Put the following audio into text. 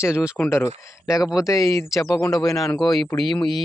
చూసుకుంటారు. లేకపోతే ఇది చెప్పకుండా పోయినా అనుకో, ఇప్పుడు ఈ.